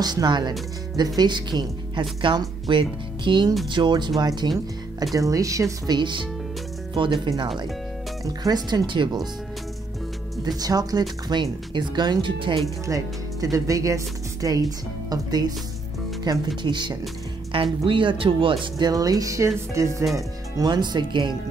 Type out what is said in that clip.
Nyland, the Fish King, has come with King George Whiting, a delicious fish for the finale. And Kristen Tibballs, the Chocolate Queen, is going to take it to the biggest stage of this competition. And we are to watch delicious dessert once again.